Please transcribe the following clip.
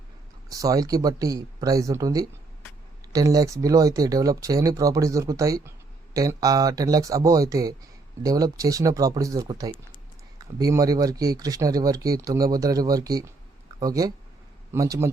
సాయిల్కి బట్టి ప్రైస్ ఉంటుంది. 10 ల్యాక్స్ బిలో అయితే డెవలప్ చేయని ప్రాపర్టీస్ దొరుకుతాయి. 10 ల్యాక్స్ అబోవ్ అయితే డెవలప్ చేసిన ప్రాపర్టీస్ దొరుకుతాయి. భీమా రివర్కి, కృష్ణా రివర్కి, తుంగభద్ర రివర్కి, ఓకే, మంచి మంచి.